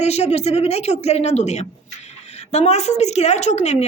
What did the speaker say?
Yaşayabilir. Sebebi ne? Köklerinden dolayı. Damarsız bitkiler çok nemli.